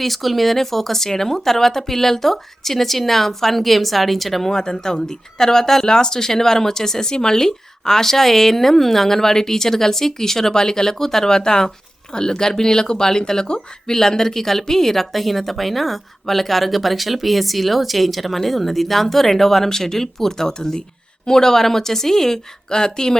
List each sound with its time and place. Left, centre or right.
0.0 s speech: centre
4.4 s speech: centre
15.1 s speech: centre
22.7 s speech: left